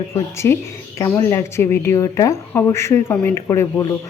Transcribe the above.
করছি। কেমন লাগছে ভিডিওটা অবশ্যই কমেন্ট করে বলো।